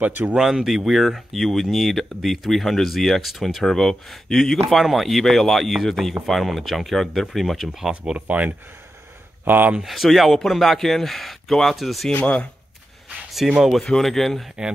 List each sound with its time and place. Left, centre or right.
0.0 s speech: right
0.3 s speech: centre
3.6 s speech: centre
7.9 s speech: right
9.8 s speech: centre
12.1 s speech: left
13.3 s speech: centre
13.7 s speech: centre